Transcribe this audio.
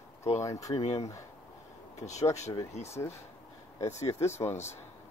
Proline Premium Construction Adhesive. Let's see if this one's